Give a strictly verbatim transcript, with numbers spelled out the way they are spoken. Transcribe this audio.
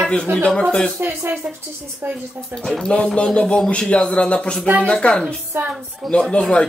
Wiesz, mój domek to jest... Chciałeś tak wcześniej, skoro idziesz następny. No, no, no, bo mu się ja z rana poszedłem mi nakarmić. Sam z No, no słuchaj.